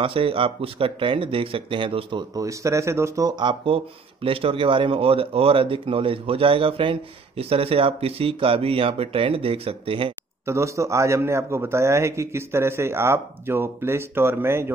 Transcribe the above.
से आप उसका ट्रेंड देख सकते हैं दोस्तों। तो इस तरह से दोस्तों आपको प्ले स्टोर के बारे में और अधिक नॉलेज हो जाएगा फ्रेंड। इस तरह से आप किसी का भी यहाँ पे ट्रेंड देख सकते हैं। तो दोस्तों आज हमने आपको बताया है कि किस तरह से आप जो प्ले स्टोर में जो